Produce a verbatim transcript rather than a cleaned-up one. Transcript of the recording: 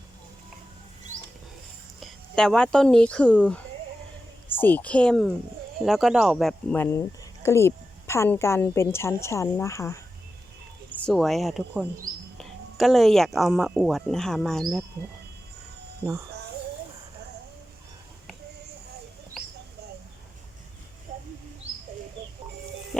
แต่ว่าต้นนี้คือ สีเข้มแล้วก็ดอกแบบเหมือนกลีบพันกันเป็นชั้นๆนะคะ สวยค่ะทุกคน ก็เลยอยากเอามาอวดนะคะไม้แม่ปุ๊ เนาะ